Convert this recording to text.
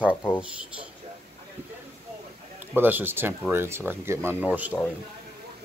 Top post. But that's just temporary until I can get my Northstar in.